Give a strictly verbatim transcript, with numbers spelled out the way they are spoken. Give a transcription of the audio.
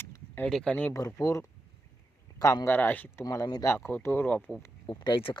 या ठिकाणी भरपूर कामगार आहेत. तुम्हाला मी दाखवतो रोप उप उपटायचं.